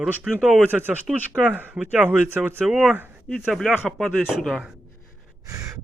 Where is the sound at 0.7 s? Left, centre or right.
Right.